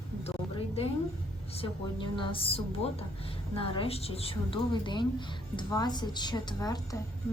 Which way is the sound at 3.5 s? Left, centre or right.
Centre.